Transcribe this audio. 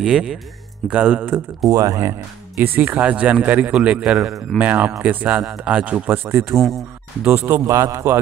ये गलत हुआ है। इसी खास जानकारी को लेकर मैं आपके साथ आज उपस्थित हूँ। दोस्तों, बात को।